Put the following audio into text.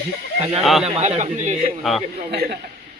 ಕನ್ನಡದಲ್ಲೇ ಮಾತಾಡ್ತಿದ್ದೀನಿ. ಹಾಂ.